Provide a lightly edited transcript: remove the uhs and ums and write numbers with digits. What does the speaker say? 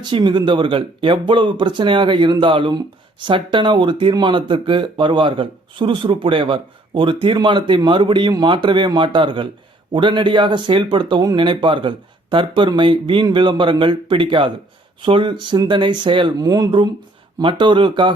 மிகுந்தவர்கள். எவ்வளவு பிரச்சனையாக இருந்தாலும் சட்டென ஒரு தீர்மானத்திற்கு வருவார்கள். சுறுசுறுப்புடையவர். ஒரு தீர்மானத்தை மறுபடியும் மாற்றவே மாட்டார்கள். உடனடியாக செயல்படுத்தவும் நினைப்பார்கள். தற்பெருமை, வீண் விளம்பரங்கள் பிடிக்காது. சொல், சிந்தனை, செயல் மூன்றும் மற்றவர்களுக்காக.